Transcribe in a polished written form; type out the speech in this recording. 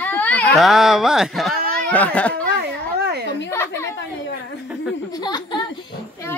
Ah, vaya. Vaya, vaya. Conmigo no se meta, doña Yora.